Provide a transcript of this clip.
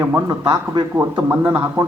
ಮಣ್ಣು ತಾಕಬೇಕು ಅಂತ ಮಣ್ಣನ್ನು ಹಾಕೊಂಡು.